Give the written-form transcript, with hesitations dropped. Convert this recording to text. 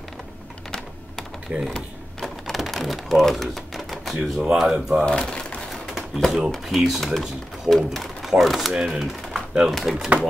Okay, I'm gonna pause it. See, there's a lot of these little pieces that you hold the parts in, and that'll take too long.